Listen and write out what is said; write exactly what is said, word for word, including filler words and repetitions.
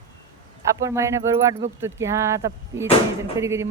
आपण महिनाभर वाट बघतो की हां, आता येते येते. कधी कधी.